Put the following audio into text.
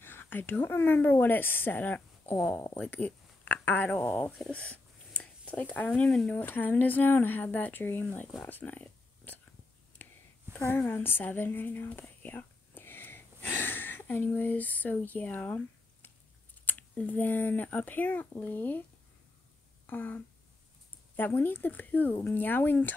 I don't remember what it said at all, like, at all, because it's like, I don't even know what time it is now, and I had that dream, like, last night. So, probably around 7 right now, but yeah. Anyways, so yeah. Then, apparently, that Winnie the Pooh meowing